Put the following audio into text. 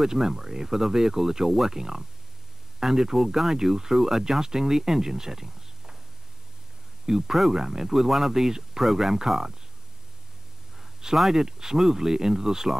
Its memory for the vehicle that you're working on, and it will guide you through adjusting the engine settings. You program it with one of these program cards. Slide it smoothly into the slot.